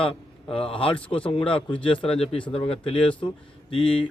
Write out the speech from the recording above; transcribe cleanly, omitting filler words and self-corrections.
Halts కోసం కూడా కృషి చేస్తారని చెప్పి ఈ సందర్భంగా తెలియజేస్తూ ఈ.